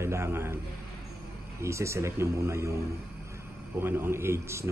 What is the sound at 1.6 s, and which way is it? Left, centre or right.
Speech, right.